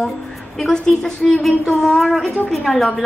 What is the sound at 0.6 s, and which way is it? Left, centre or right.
A woman's voice, centre.